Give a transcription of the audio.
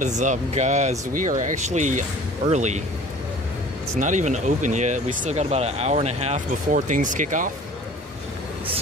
What is up, guys? We are actually early. It's not even open yet. We still got about an hour and a half before things kick off.